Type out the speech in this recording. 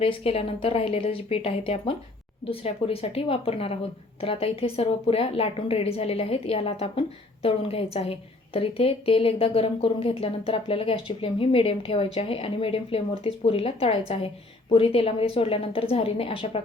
Press केल्यानंतर राहिलेलं जे पीठ आहे ते आपण दुसऱ्या पुरीसाठी वापरणार आहोत. तर आता इथे सर्व पुऱ्या लाटून रेडी झालेल्या आहेत. याला आता आपण तळून घ्यायचं आहे. तर इथे तेल एकदा गरम करून घेतल्यानंतर आपल्याला गॅसची फ्लेम ही मिडियम ठेवायची आहे आणि मिडियम फ्लेमवरतीच पुरीला तळायचं आहे. पुरी तेलामध्ये सोडल्यानंतर झारीने अशा प्रकारे.